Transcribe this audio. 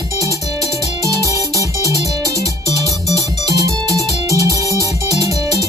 (no speech)